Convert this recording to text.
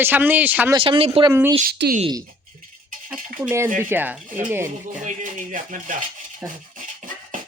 সামনে সামনাসামনি পুরো মিষ্টি। আর ফুপু নেন দুইটা, এই নেন দুইটা। এই যে আপনারটা।